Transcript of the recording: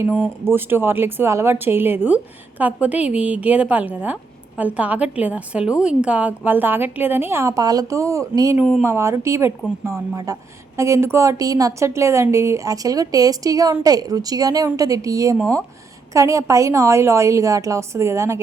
నేను Boost, Horlicks అలవాటు చేయలేదు. కాకపోతే ఇవి గేదె పాలు కదా, వాళ్ళు తాగట్లేదు అస్సలు. ఇంకా వాళ్ళు తాగట్లేదని ఆ పాలతో నేను మా వారు టీ పెట్టుకుంటున్నాం అనమాట. నాకు ఎందుకో ఆ టీ నచ్చట్లేదండి. యాక్చువల్గా టేస్టీగా ఉంటాయి, రుచిగానే ఉంటుంది టీ ఏమో, కానీ ఆ పైన ఆయిల్ ఆయిల్గా అట్లా వస్తుంది కదా, నాకు.